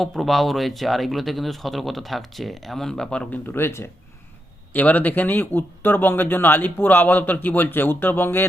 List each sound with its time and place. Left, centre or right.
0.0 s speech: centre
3.4 s speech: left
4.7 s speech: left